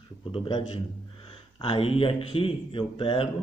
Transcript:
Ficou dobradinho. Aí aqui eu pego.